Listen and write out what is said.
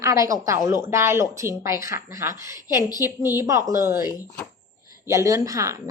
อะไรเก่าๆโละได้โละทิ้งไปค่ะนะคะ เห็นคลิปนี้บอกเลย อย่าเลื่อนผ่าน